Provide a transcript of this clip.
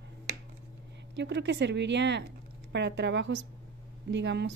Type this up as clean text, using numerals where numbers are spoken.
Yo creo que serviría para trabajos, digamos,